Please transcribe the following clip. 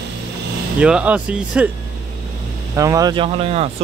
有了21次。